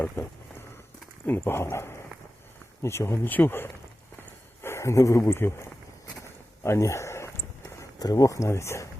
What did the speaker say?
Харкові. І непогано. Нічого не чув, не вибухів, ані тривог навіть.